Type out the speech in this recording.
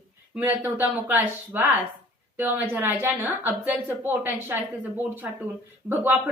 मिळत नव्हता मोकळा श्वास. तेव्हा माझ्या राजानं अफजलचं पोट आणि शाहिस्तेचं बोट छाटून भगवा.